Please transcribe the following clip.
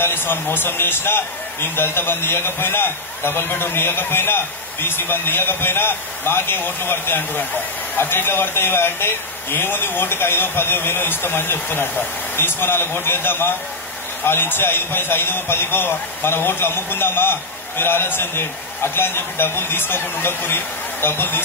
ఇస్తామని మోసం చేసినా, మేము దళిత బంధు ఇవ్వకపోయినా, డబుల్ బెడ్రూమ్ ఇవ్వకపోయినా, బీసీ బంద్ ఇవ్వకపోయినా మాకే ఓట్లు పడతాయి అంటారంట. అట్లా ఇట్లా పడతాయి అంటే ఏముంది, ఓటుకు 5 10 వేలు ఇస్తామని చెప్తున్నట్ట. తీసుకుని వాళ్ళకి ఓట్లు వేద్దామా? వాళ్ళు ఇచ్చే 5 పైసలు 5 10కో మన ఓట్లు అమ్ముకుందామా? మీరు ఆలోచన చేయండి. అట్లా అని చెప్పి డబ్బులు తీసుకోకుండా ఉండకూరి. డబ్బులు.